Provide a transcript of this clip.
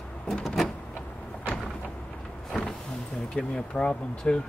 It's going to give me a problem too.